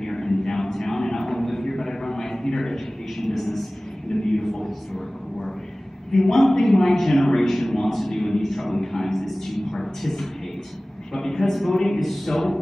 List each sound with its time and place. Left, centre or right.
0.0 s a sound: centre
2.7 s a woman's voice: centre
4.1 s a man's voice: left
4.5 s a man's voice: centre
6.1 s a man's voice: centre
9.2 s a woman's voice: centre
9.8 s a man's voice: centre